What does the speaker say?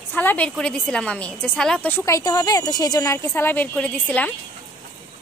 ছালা বের করে দিছিলাম আমি, যে ছালা তো শুকাইতে হবে, তো সেই জন্য আর কি ছালা বের করে দিছিলাম।